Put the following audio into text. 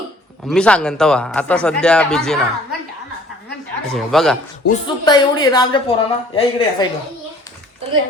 मी सांगन तवा, आता सध्या बिझी ना. अच्छा, बघा, उत्सुकता एवढी आहे ना आमच्या पोरांना. या इकडे, या साईडला.